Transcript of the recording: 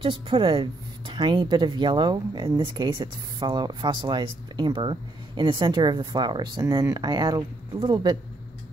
Just put a tiny bit of yellow, in this case it's fossilized amber, in the center of the flowers, and then I add a little bit